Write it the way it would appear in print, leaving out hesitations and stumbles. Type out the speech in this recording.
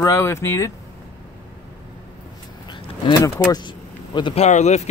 Row if needed. And then of course with the power lift.